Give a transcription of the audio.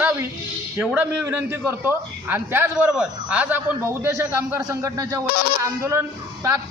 करावी एवढं मी विनंती करतो. आणि त्याचबरोबर आज आपण बहुउद्देशीय कामगार संघटनेच्या वतीने आंदोलन.